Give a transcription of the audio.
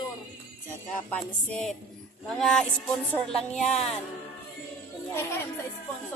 Tsaka pansit. Mga sponsor lang yan. Ganyan. Sa sponsor.